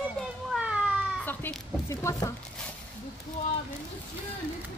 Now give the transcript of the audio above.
Sortez. C'est quoi ça? De quoi? Mais monsieur, laissez.